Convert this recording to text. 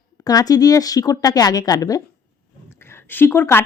কাঁচি দিয়ে শিকড়টাকে আগে কাটবে। শিকড়।